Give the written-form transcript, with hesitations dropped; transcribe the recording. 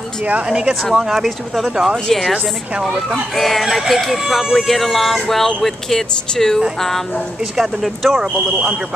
Yeah, and he gets along obviously with other dogs. Yes. He's in a kennel with them. And I think he'd probably get along well with kids too. He's got an adorable little underbite.